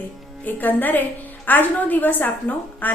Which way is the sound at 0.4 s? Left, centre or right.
Left.